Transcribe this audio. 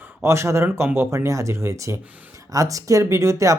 অসাধারণ combo offer নিয়ে হাজির হয়েছি। আজকের ভিডিওতে।